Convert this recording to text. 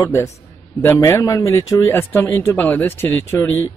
This, the Myanmar military stormed into Bangladesh territory.